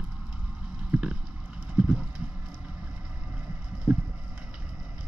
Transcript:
(no speech)